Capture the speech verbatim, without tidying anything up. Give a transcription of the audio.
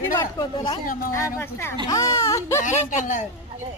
పట్టుకోతురా?